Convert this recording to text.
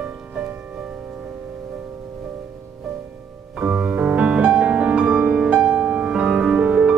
(no speech)